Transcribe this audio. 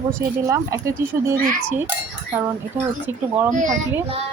বসিয়ে দিলাম। একটা টিস্যু দিয়ে দিচ্ছি, কারণ এটা হচ্ছে একটু গরম থাকলে।